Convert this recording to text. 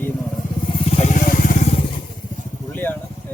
എന്ന് പറയുന്നത് പുള്ളിയാണ്.